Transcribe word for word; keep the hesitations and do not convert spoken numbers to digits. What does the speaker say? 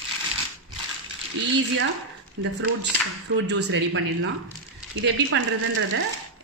ஈஸியாக இந்த fruits fruit juice ready பண்ணிடலாம். இது எப்படி பண்ணுறதுன்றத.